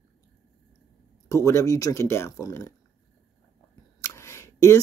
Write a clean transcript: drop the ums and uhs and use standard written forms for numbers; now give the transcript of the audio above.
Put whatever you're drinking down for a minute. Is